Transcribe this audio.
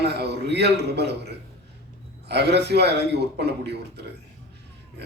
அவர் real rebel. அவர் அக்ரஸிவாக இறங்கி work பண்ணக்கூடிய ஒருத்தர்.